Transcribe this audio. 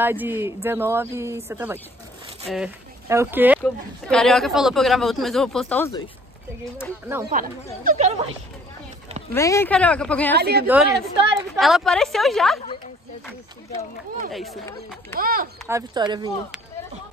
De 19 centroavante. É. É o quê? Carioca falou pra eu gravar outro, mas eu vou postar os dois. Não, para. Eu quero mais. Vem aí, Carioca, pra ganhar seguidores. Vitória, Vitória, Vitória. Ela apareceu já. É isso. A Vitória vindo.